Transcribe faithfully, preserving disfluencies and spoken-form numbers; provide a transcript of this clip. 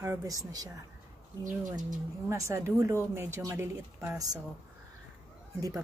Harvest na siya. Yun. Yung nasa dulo, medyo maliliit pa. So, hindi pa.